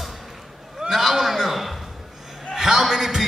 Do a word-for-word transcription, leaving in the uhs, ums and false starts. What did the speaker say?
Now I want to know how many people.